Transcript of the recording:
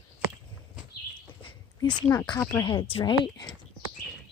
These are not copperheads, right?